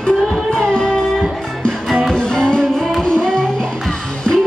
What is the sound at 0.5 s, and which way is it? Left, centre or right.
Music, centre.